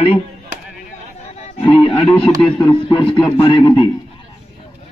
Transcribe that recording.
Shri Adavi Siddeshwara sports club Baregundi.